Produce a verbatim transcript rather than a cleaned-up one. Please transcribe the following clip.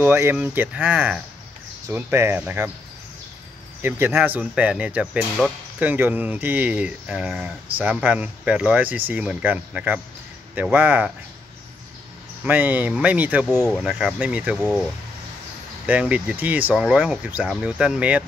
ตัว เอ็ม เจ็ดห้าศูนย์แปด นะครับ เอ็ม เจ็ดห้าศูนย์แปด เนี่ยจะเป็นรถเครื่องยนต์ที่ สามพันแปดร้อย ซีซีเหมือนกันนะครับ แต่ว่า ไม่ไม่มีเทอร์โบนะครับ ไม่มีเทอร์โบ แรงบิดอยู่ที่ สองร้อยหกสิบสาม นิวตันเมตร